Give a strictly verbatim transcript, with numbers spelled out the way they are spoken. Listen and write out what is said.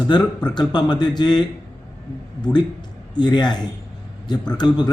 सदर प्रकल्पामध्ये जे बुडीत एरिया आहे, जे प्रकल्प.